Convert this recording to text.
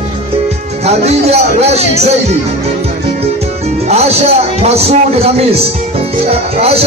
Khadija Rashid Saidi, Asha Masud Hamis, Asha.